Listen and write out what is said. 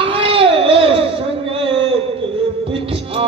संग के पीछा।